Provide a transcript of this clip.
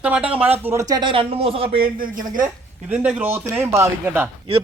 ശക്തമായിട്ടൊക്കെ മഴ തുടർച്ചയായിട്ട് 2-3 ദിവസമൊക്കെ പെയ്തിരിക്കുന്നെങ്കിൽ ഇതിന്റെ ഗ്രോത്തിനെയും ബാധിക്കട്ട. ഇത്.